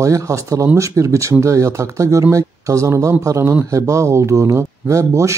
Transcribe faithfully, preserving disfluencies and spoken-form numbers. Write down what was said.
Hastalanmış bir biçimde yatakta görmek, kazanılan paranın heba olduğunu ve boş.